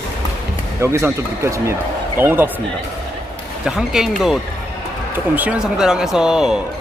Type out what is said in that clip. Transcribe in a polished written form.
여기선 좀 느껴집니다. 너무 덥습니다. 진짜 한 게임도 조금 쉬운 상대랑 해서.